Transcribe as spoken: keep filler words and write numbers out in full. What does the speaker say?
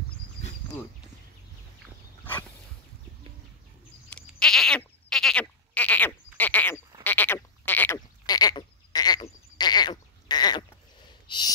Good.